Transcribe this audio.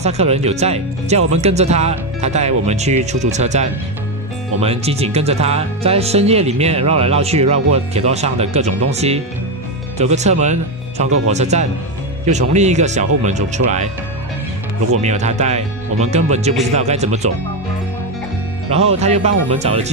萨克人有在，叫我们跟着他，他带我们去出租车站。我们紧紧跟着他，在深夜里面绕来绕去，绕过铁道上的各种东西，走个侧门，穿过火车站，又从另一个小后门走出来。如果没有他带，我们根本就不知道该怎么走。然后他又帮我们找了。